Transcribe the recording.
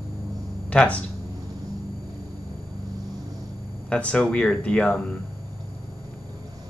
Test. That's so weird. The